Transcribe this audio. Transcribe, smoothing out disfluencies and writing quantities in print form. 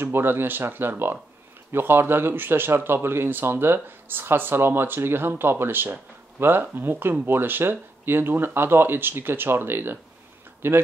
Bo'ladigan shartlar bor. Yuqoridagi uchta shart topilgan insonda sihat salomatchiligi ham topilishi va muqim bo'lishi endi uni ado etishlikka chorlaydi. Demak,